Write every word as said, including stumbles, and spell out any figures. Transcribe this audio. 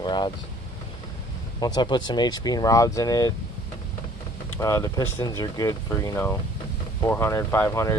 Rods. Once I put some H-beam rods in it, uh, the pistons are good for, you know, four hundred, five hundred.